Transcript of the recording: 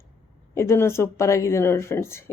ಇದನ್ನು ಸೂಪರಾಗಿದೆ ನೋಡಿ ಫ್ರೆಂಡ್ಸ್.